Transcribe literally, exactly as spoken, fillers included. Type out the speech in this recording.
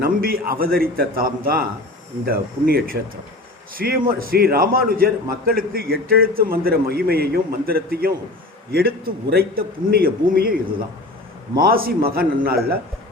நம்பி அவதரித்த தலம்தான் இந்த புண்ணிய க்ஷேத்திரம். ஸ்ரீம ஸ்ரீ ராமானுஜர் மக்களுக்கு எட்டெழுத்து மந்திர மகிமையையும் மந்திரத்தையும் எடுத்து உரைத்த புண்ணிய பூமியும் இதுதான். மாசி மக நன்னாளில்.